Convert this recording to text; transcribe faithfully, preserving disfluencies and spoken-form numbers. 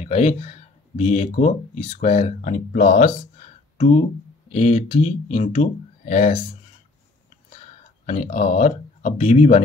है भिएको स्क्वायर अनि plus two AT into S अनि अर अब भिबी भनेको।